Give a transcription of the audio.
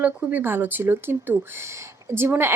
খুবই ভালো ছিল, কিন্তু জীবনে।